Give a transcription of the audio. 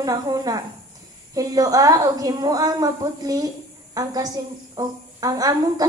Hunahuna. Hinloa ug himoang maputli ang among.